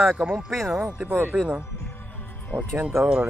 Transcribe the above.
Como un pino, ¿no? Un tipo de pino. $80.